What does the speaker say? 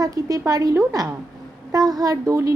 থাকিতে পারিল না। তাহার দলিল।